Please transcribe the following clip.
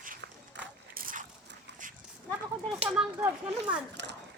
Napa ko dira sa mangrove, ngano man?